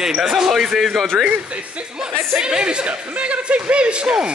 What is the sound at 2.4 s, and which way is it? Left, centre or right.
Speech, right.